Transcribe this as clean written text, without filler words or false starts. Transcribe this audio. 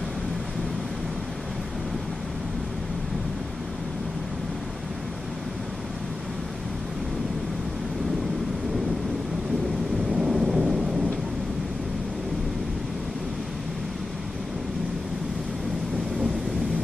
(no speech)